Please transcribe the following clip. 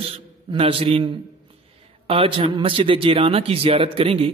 नाज़रीन, आज हम मस्जिद जेराना की ज़ियारत करेंगे।